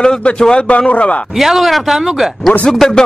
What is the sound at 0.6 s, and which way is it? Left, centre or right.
Speech, left.